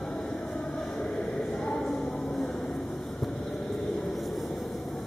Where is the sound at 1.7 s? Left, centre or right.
Centre.